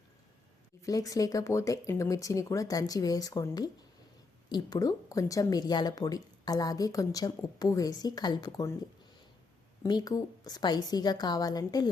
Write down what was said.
Flakes లేకపోతే ఎండుమిర్చిని కూడా దంచి వేసుకోండి. ఇప్పుడు కొంచెం మిరియాల పొడి, అలాగే కొంచెం ఉప్పు వేసి కలుపుకోండి. మీకు స్పైసీగా కావాలంటే.